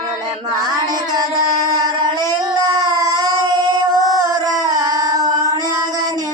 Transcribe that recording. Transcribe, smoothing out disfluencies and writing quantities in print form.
ಮಾಣಿಕದ ಅರಳಿಲ್ಲ ಈ ಊರ ಓಣ್ಯಾಗ.